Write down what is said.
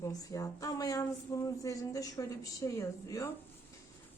Fiyatlı ama yalnız bunun üzerinde şöyle bir şey yazıyor.